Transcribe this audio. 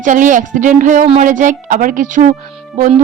চালিয়ে অ্যাক্সিডেন্ট হয়েও মরে যায়, আবার কিছু বন্ধু।